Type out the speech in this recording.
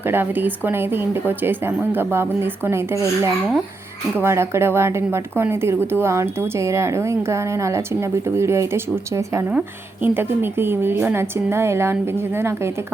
అక్కడ అవి తీసుకొని అయితే ఇంటికి వచ్చేసాము. ఇంకా బాబుని తీసుకొని అయితే వెళ్ళాము. ఇంకా వాడు అక్కడ వాటిని పట్టుకొని తిరుగుతూ ఆడుతూ చేరాడు. ఇంకా నేను అలా చిన్న బిట్టు వీడియో అయితే షూట్ చేశాను. ఇంతకీ మీకు ఈ వీడియో నచ్చిందా, ఎలా అనిపించిందో నాకైతే.